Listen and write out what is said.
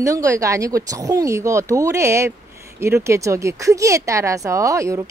있는 거가 아니고 총 이거 돌에 이렇게 저기 크기에 따라서 이렇게.